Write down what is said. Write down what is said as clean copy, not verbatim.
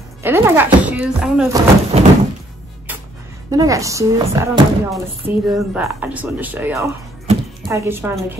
And then I got shoes. I don't know if y'all want to see them. Then I got shoes. I don't know if y'all want to see them, but I just wanted to show y'all. Package finally came.